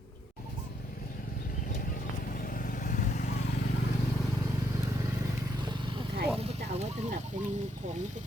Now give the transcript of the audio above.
ขายเขาก็จะเอาไว้สำหรับเป็นของ